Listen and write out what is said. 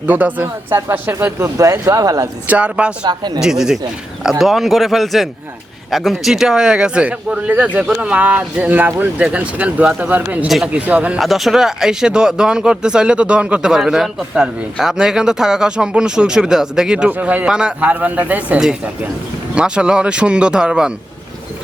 দুধ আছে? 4-5 সের করে দুধ দেয়, দোয়া ভালো আছে। 4-5। রাখেন না, জি জি জি বুঝছেন? আর দহন করে ফেলছেন। হ্যাঁ। একদম চিটা হয়ে গেছে। এসব গরু লিগে যে কোনো মা মা বোন যেখানে সেখানে দোয়াতে পারবে ইনশাল্লাহ, কিছু হবে না। আর দর্শকরা এসে দহন করতে চাইলে তো দহন করতে পারবে না? দোয়ান করতে পারবে। আপনার এখানে তো থাকা খাওয়া সম্পূর্ণ সুযোগ সুবিধা আছে। দেখি একটু দর্শক ভাই, পানা। ধার বান্ধা দিয়েছে। জি। দেখেন। মাশাআল্লাহ, অনেক সুন্দর ধারবান।